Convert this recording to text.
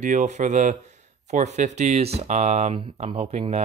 Deal for the 450s. I'm hoping that.